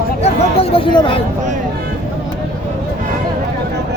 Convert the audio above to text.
বেশি না ভাই।